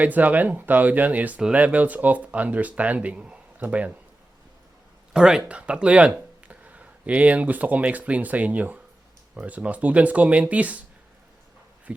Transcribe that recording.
Sa akin, tawag dyan is levels of understanding. Ano ba yan? Alright, tatlo yan. Yan gusto ko ma-explain sa inyo. Alright, sa mga students ko, mentees,